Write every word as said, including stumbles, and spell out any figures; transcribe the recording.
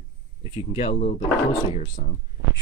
If you can get a little bit closer here, Sam.